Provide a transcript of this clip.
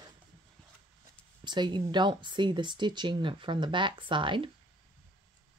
So you don't see the stitching from the back side.